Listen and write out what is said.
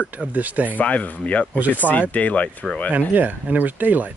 Of this thing. 5 of them, yep. You could Was it 5? See daylight through it. And yeah, and there was daylight.